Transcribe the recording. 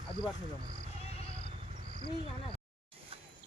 अजिबात नाही जमत. नाही.